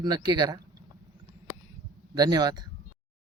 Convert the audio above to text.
नक्की करा. धन्यवाद.